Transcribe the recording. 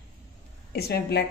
इसमें ब्लैक।